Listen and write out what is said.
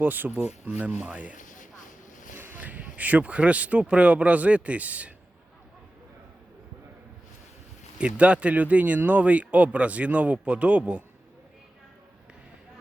Способу немає. Щоб Христу преобразитись і дати людині новий образ і нову подобу,